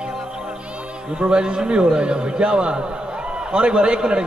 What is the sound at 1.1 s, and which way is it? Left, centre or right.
A man's voice, right.